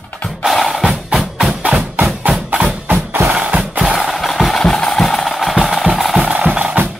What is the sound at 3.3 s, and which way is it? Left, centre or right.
Music, right.